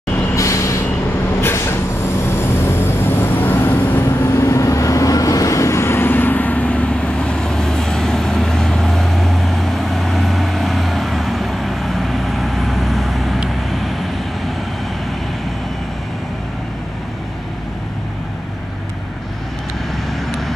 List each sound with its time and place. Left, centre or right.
0.4 s vehicle: left
2.6 s music: left
4.3 s vehicle: left; by 13.4 s centre
20.1 s vehicle: centre